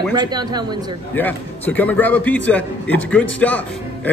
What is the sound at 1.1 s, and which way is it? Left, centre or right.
A man's voice, centre.